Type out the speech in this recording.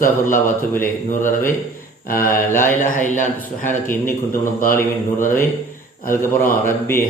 அஸ்தக்ஃபிருல்லாஹ் வ அத்தூபு இலைஹி 100 தடவை, லா இலாஹ இல்லா அன்த சுப்ஹானக இன்னி குன்து மினல் ஸாலிமீன் 100 தடவை, அதுக்கப்புறம் ரப்பி.